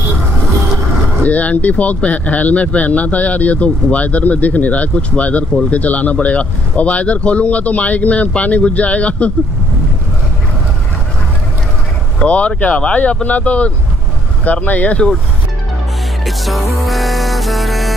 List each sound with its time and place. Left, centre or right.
1.2 s speech: left
12.2 s speech: left
16.3 s music: centre